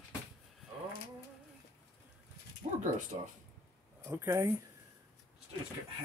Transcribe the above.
More gross stuff. Okay. This dude's got